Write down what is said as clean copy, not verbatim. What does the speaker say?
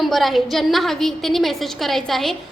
Number आहे. ज्यांना हवी त्यांनी मेसेज करायचा आहे.